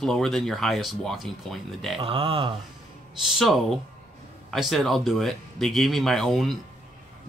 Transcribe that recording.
Lower than your highest walking point in the day. Ah. So I said, I'll do it. They gave me my own.